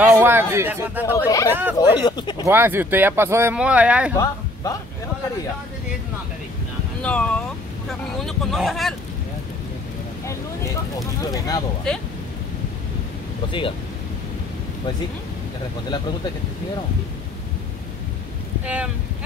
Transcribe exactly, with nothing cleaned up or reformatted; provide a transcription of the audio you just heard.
No, Juan, si, si, Juan, si usted ya pasó de moda ya. Va, va, eso quería. No, mi único novio es él. El único. Ojito de venado, va. ¿Sí? Prosiga. Pues sí, te respondí la pregunta que te hicieron. Eh,